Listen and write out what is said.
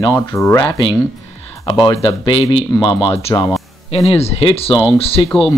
Not rapping about the baby mama drama. In his hit song Sicko.